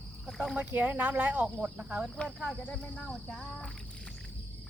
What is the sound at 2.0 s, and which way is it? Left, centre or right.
A child's voice, centre.